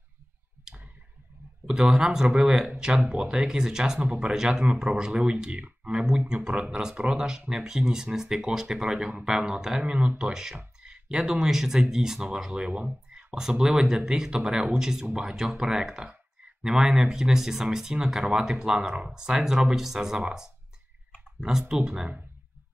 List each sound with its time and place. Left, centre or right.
1.7 s speech: centre
9.9 s speech: centre